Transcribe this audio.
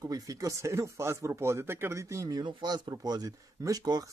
Com o Benfica, eu sei, eu não faço propósito, acreditem em mim, eu não faço propósito, mas corre.